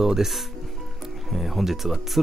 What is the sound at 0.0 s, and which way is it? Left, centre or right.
Speech, centre.